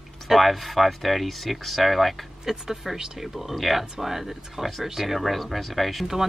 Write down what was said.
5, 5:30, 6. So like, it's the first table. Yeah. That's why it's called first dinner table. Reservation. The one